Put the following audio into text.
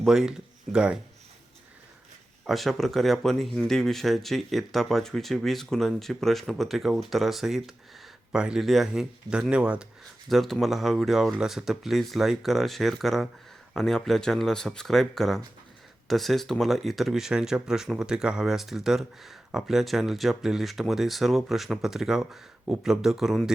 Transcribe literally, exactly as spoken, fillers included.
बैल, गाय. अशा प्रकारे आपण हिंदी विषयाची इयत्ता पाचवीची वीस गुणांची प्रश्नपत्रिका उत्तरासहित पाहिलेली आहे. धन्यवाद. जर तुम्हाला हा व्हिडिओ आवडला असेल तर प्लीज लाईक करा, शेअर करा आणि आपल्या चॅनलला सबस्क्राईब करा. तसेच तुम्हाला इतर विषयांच्या प्रश्नपत्रिका हव्या असतील तर आपल्या चॅनलच्या प्लेलिस्टमध्ये सर्व प्रश्नपत्रिका उपलब्ध करून दिली.